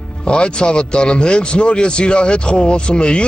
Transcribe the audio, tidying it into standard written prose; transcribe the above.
Այ ցավը տանեմ, հենց նոր ես իրա հետ խոսում էի։